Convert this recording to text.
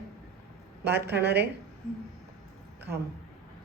भात खाणार आहे? खा मग.